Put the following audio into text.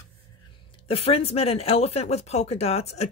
The friends met an elephant with polka dots, a